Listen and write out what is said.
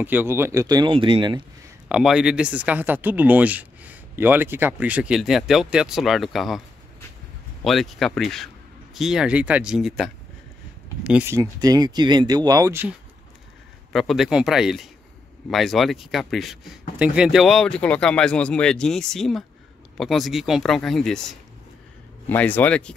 Aqui eu tô em Londrina, né? A maioria desses carros tá tudo longe. E olha que capricho aqui, ele tem até o teto solar do carro, ó. Olha que capricho. Que ajeitadinho que tá. Enfim, tenho que vender o Audi para poder comprar ele. Mas olha que capricho. Tem que vender o Audi, colocar mais umas moedinhas em cima para conseguir comprar um carrinho desse. Mas olha que